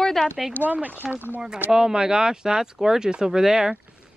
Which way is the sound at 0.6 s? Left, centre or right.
Right.